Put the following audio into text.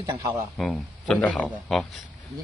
讲好了。嗯，真的好哦。